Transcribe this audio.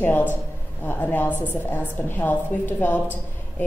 Detailed analysis of Aspen Health, we've developed